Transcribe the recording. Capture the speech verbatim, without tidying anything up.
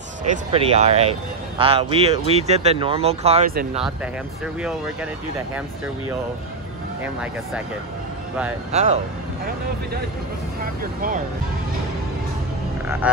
It's pretty all right. Uh, we, we did the normal cars and not the hamster wheel. We're gonna do the hamster wheel in like a second. But, oh. I don't know if it does. You're supposed to tap your car. Uh,